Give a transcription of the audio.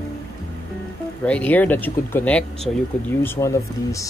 right here that you could connect. So you could use one of these